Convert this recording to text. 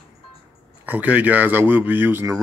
Okay guys, I will be using the